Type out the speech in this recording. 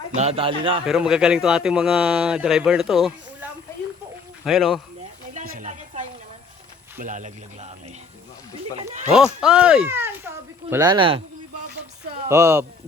Nadali na. Pero magagaling to ating mga driver na to, oh. Ayun, oh. Isa lang. Malalaglag lang eh. Oh, ay! Wala na. Oh,